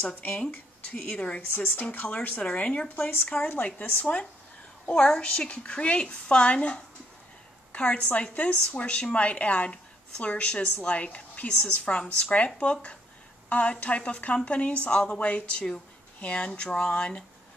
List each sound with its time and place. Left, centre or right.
0.0 s speech: left
1.1 s a woman's voice: left
1.4 s a woman's voice: left; by 17.2 s centre